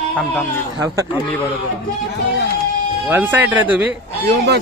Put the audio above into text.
थांब थांब, मी बनवतो. वन साइड रे तुम्ही.